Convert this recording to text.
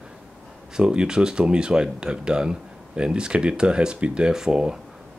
So ureterostomy is what I've done, and this catheter has been there for